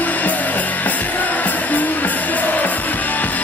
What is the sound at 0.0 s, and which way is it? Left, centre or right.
Music, left.